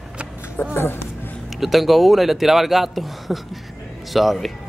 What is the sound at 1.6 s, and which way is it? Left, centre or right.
Speech, centre.